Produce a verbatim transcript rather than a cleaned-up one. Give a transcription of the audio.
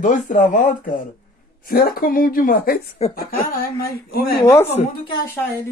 Dois travados, cara. Isso era comum demais. Pra caralho, mas, ô, é mais Nossa. Comum do que achar ele.